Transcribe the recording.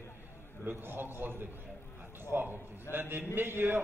Le Grand Cross de Craon à 3 reprises. L'un des meilleurs.